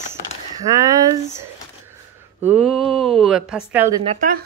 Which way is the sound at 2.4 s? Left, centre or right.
Centre.